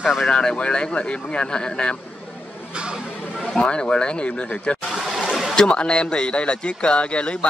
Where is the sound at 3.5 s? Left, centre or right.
Left.